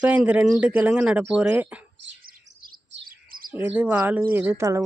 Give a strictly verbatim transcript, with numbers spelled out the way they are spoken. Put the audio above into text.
இப்போ இந்த ரெண்டு கிழங்கு நட போகிறேன். எது வால் எது தலை.